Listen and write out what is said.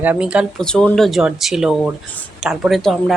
আগামীকাল প্রচণ্ড জ্বর ছিল ওর। তারপরে তো আমরা।